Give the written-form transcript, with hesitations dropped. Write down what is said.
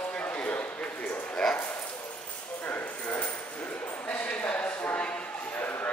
Good for you. Good for you. Yeah. Good, good. I should have this morning.